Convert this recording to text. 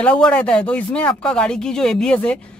चला हुआ रहता है तो इसमें आपका गाड़ी की जो ABS है।